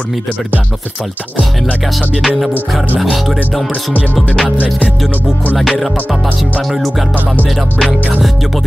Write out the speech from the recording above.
Por mí de verdad no hace falta. En la casa vienen a buscarla. Tú eres down presumiendo de bad life. Yo no busco la guerra, papá, pa, sin pan no hay lugar pa' banderas blancas. Yo podría